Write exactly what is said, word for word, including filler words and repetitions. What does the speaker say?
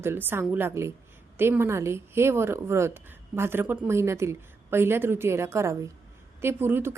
सांगू लागले. ते म्हणाले, हे व्रत भाद्रपद महिन्यातील पहिल्या तृतीयेला करावे. ते पूर्वी.